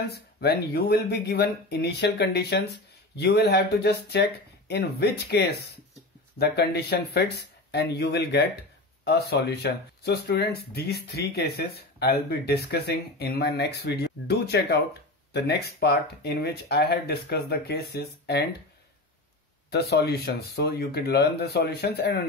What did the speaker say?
When you will be given initial conditions, you will have to just check in which case the condition fits and you will get a solution. So students, these three cases I'll be discussing in my next video. Do check out the next part in which I had discussed the cases and the solutions, so you could learn the solutions and